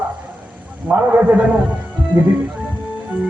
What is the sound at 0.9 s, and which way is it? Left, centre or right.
Speech, right.